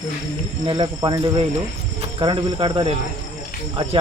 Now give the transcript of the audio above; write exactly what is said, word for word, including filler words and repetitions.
నెలకు పన్నెండు వేలు కరెంటు బిల్లు కడతలేరు. వచ్చి.